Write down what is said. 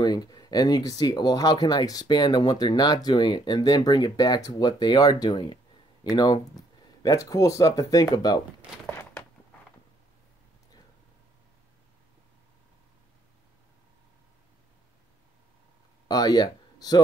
And you can see, well, how can I expand on what they're not doing and then bring it back to what they are doing? You know, that's cool stuff to think about. Yeah. So